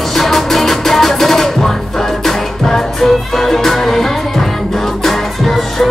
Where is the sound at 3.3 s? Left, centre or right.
Centre.